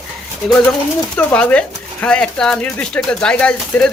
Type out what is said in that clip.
এগুলো যখন উন্মুক্তভাবে, হ্যাঁ, একটা নির্দিষ্ট একটা জায়গায় ছেড়ে।